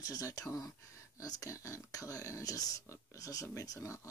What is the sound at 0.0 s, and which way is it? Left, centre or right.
Speech, left.